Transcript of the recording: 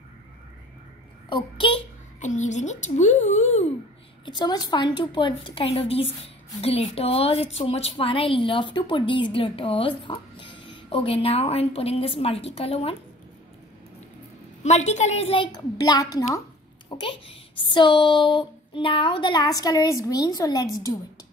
Okay, I'm using it. Woo! It's so much fun to put kind of these glitters. It's so much fun. I love to put these glitters. Huh? Okay, now I'm putting this multicolor one. Multicolor is like black now. Okay, so now the last color is green. So let's do it.